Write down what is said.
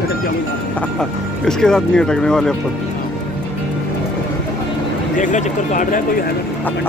इसके साथ नहीं अटकने वाले अपन। देख रहे चक्कर काट रहा है कोई है।